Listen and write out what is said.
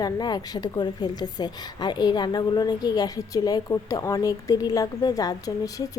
রান্না একসাথে করে ফেলতেছে। আর এই রান্নাগুলো নাকি গ্যাসের চুলায় করতে অনেক দেরি লাগবে, যার জন্য সে।